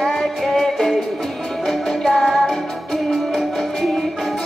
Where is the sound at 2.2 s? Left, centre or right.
Centre.